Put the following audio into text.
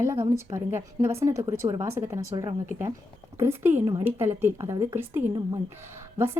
நல்லா கவனிச்சு பாருங்க. இந்த வசனத்தை குறித்து ஒரு வாசகத்தை நான் சொல்றேன் உங்ககிட்ட. கிறிஸ்து என்னும் அடித்தளத்தில், அதாவது கிறிஸ்து என்னும் மண். வசன.